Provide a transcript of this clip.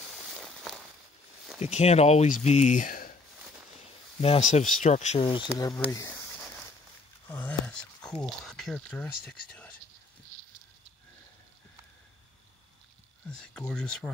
It can't always be massive structures at every... Oh, that has some cool characteristics to it. That's a gorgeous rock.